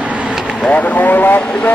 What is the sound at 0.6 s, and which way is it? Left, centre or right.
Speech, left.